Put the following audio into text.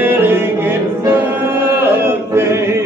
It's nothing.